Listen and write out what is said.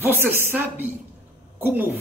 Você sabe como